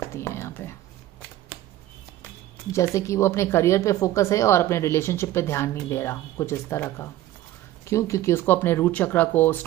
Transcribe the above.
हैं यहाँ पे, जैसे कि वो अपने करियर पे फोकस है और अपने रिलेशनशिप पे ध्यान नहीं दे रहा, कुछ इस तरह का। क्यों? क्योंकि उसको अपने रूट चक्रा को।